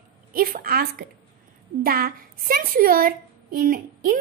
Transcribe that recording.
If asked, the since you are in